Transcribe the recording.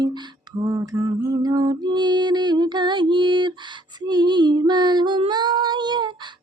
போதுமினோ நேரிடையீர் சீர்மல்கும் Meyer.